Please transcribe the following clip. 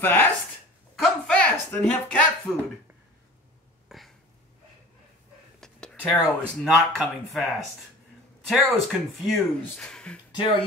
Fast? Come fast and have cat food. Taro is not coming fast. Taro is confused. Taro,